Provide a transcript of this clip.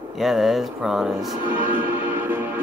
Yeah, that is piranhas.